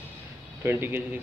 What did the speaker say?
20 kg.